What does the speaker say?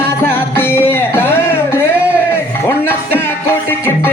சாத்தி. உன்னத்தான் கூட்டிக்கிட்டு.